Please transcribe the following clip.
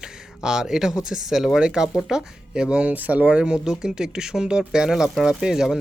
আর এটা হচ্ছে সালোয়ারের কাপড়টা এবং সালোয়ারের মধ্যেও কিন্তু একটি সুন্দর প্যানেল আপনারা পেয়ে যাবেন।